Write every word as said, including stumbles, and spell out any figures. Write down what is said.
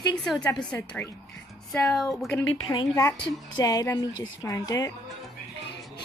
I think so, it's episode three. So we're gonna be playing that today. Let me just find it.